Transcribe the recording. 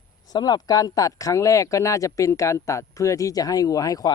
สำหรับการตัดครั้งแรกก็น่าจะเป็นการตัดเพื่อที่จะให้วัวให้ควาย